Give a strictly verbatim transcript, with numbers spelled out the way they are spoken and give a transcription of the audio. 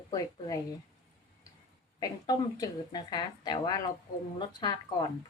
เปื่อยๆ เป็นต้มจืดนะคะ แต่ว่าเราปรุงรสชาติก่อน